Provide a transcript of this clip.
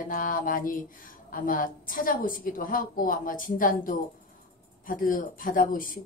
되나 많이 아마 찾아보시기도 하고 아마 진단도 받아보시고.